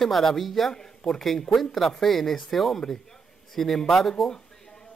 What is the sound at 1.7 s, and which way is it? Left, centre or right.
A man's voice, centre.